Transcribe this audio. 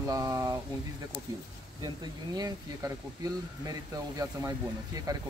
La un vis de copil. De 1 iunie, fiecare copil merită o viață mai bună. Fiecare copil.